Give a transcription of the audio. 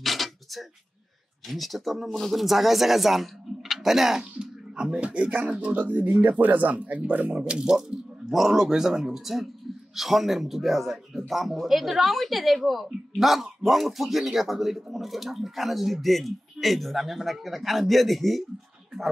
বুঝছেন জিনিসটা তো আপনি মনে করেন জায়গায় জায়গায় যান, তাই না? আপনি এই কানের দুলটা যদি রিংটা পরে যান, একবারে মনে করেন বড় লোক হয়ে যাবেন, বুঝছেন? স্বর্ণের মতো দেওয়া যায়, এটা দাম এই তো রং উঠে যাইবো। না, রং ফুকিয়ে নিয়ে পাগল, এটা তো মনে করেন আপনি কানে যদি দেন, এই ধরেন আমি আপনার একটা কানে দিয়ে দেখি।